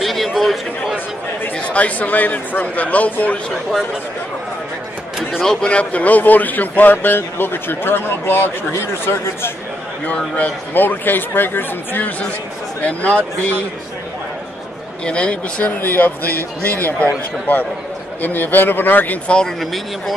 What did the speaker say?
Medium voltage compartment is isolated from the low voltage compartment. You can open up the low voltage compartment, look at your terminal blocks, your heater circuits, your motor case breakers and fuses, and not be in any vicinity of the medium voltage compartment. In the event of an arcing fault in the medium voltage